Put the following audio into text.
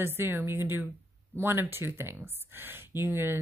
Zoom, you can do one of two things. You can